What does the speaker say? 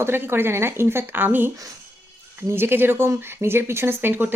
কতটা কি করে জানে না। ইনফ্যাক্ট আমি নিজেকে যেরকম নিজের পিছনে স্পেন্ড করতে।